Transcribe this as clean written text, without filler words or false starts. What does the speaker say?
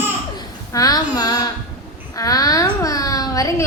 ஆமாம் ஆமாம், வரீங்களா?